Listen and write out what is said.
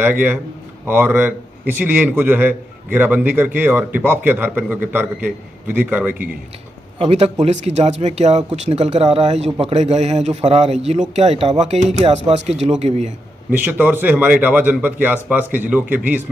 गया है और इसीलिए इनको जो है घेराबंदी करके और टिप ऑफ के आधार पर इनको गिरफ्तार करके विधिक कार्रवाई की गई है। अभी तक पुलिस की जांच में क्या कुछ निकल कर आ रहा है? जो पकड़े गए हैं, जो फरार है, ये लोग क्या इटावा के ही के आसपास के जिलों के भी हैं? निश्चित तौर से हमारे इटावा जनपद के आसपास के जिलों के भी इसमें।